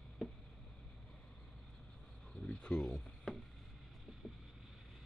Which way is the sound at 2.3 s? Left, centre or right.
Centre.